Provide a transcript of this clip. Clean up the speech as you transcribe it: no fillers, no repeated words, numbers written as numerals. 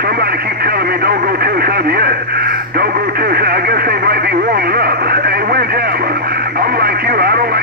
Somebody keep telling me don't go 10-7 yet. Don't go 10-7. I guess they might be warming up. Hey, Windjammer, I'm like you. I don't like